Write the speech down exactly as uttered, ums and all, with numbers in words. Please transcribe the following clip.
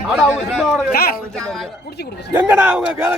ஆனா அவங்க சும்மா எங்கடா அவங்க?